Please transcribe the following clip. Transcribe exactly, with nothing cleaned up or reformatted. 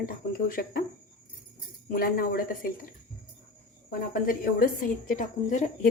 टाकून घेऊ शकता, मुलांना आवडत असेल तर. पण आपण जर एवढंच साहित्य टाकून जर हे.